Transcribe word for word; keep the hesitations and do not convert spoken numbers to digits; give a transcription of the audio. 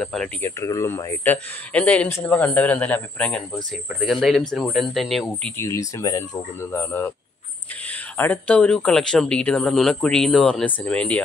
പല തിയേറ്ററുകളിലുമായിട്ട്. എന്തായാലും സിനിമ കണ്ടവരെന്തായാലും അഭിപ്രായം കൺവേഴ്സ് ചെയ്യപ്പെടുത്തുക. എന്തായാലും സിനിമ ഉടൻ തന്നെ O T T റിലീസും വരാൻ പോകുന്നതാണ്. അടുത്ത ഒരു കളക്ഷൻ അപ്ഡേറ്റ് നമ്മുടെ നുണക്കുഴി എന്ന് പറഞ്ഞ സിനിമേന്റെ.